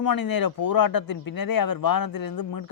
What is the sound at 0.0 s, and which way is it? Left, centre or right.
A man's voice, left.